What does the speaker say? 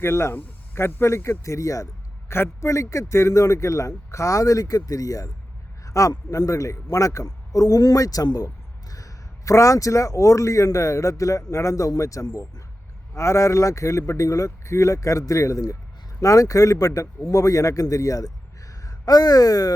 எல்லாம் கற்பழிக்க தெரியாது, கற்பழிக்க தெரிந்தவனுக்கெல்லாம் காதலிக்க தெரியாது. ஆம் நண்பர்களே, வணக்கம். ஒரு உண்மை சம்பவம். பிரான்சில் ஓர்லி என்ற இடத்துல நடந்த உண்மை சம்பவம். யாரெல்லாம் கேள்விப்பட்டீங்களோ கீழே கருத்தில் எழுதுங்க. நானும் கேள்விப்பட்டேன், உண்மை எனக்கும் தெரியாது. அது.